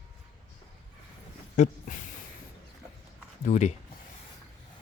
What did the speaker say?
อึ๊บ ดูดิ